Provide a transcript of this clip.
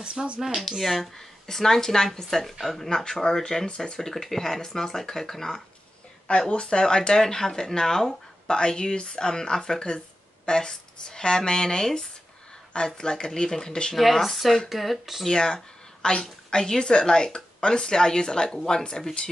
It smells nice. Yeah, it's 99% of natural origin, so it's really good for your hair, and it smells like coconut. I don't have it now, but I use Africa's Best hair mayonnaise as like a leave-in conditioner mask. It's so good. Yeah, I use it like, honestly, I use it like once every 2